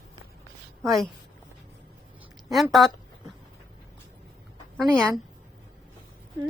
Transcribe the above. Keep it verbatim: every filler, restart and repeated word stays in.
Hoy. Ayan, Tot. Ano yan?